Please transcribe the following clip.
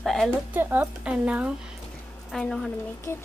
But I looked it up and now I know how to make it.